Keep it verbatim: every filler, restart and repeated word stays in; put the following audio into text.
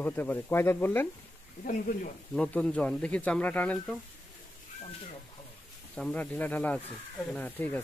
হতে পারে। কয় দাঁত বললেন? এটা নতুন জোয়ান। নতুন জোয়ান। দেখি চামড়া টানেন তো, চামড়া ঢিলা ঢালা আছে। না ঠিক আছে।